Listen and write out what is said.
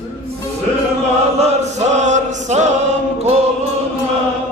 Sırmalar sarsam koluna.